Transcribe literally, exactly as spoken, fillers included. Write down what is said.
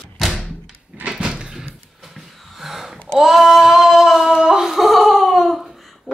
Oh!